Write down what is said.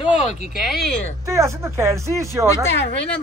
Jockey, querido. Estoy haciendo ejercicio. Me estás arruinando.